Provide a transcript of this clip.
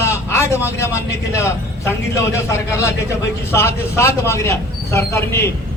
8 मागण्या मान्य केल्या सांगितल्या होत्या सरकारला, त्याच्यापैकी 6 ते 7 मागण्या सरकारने.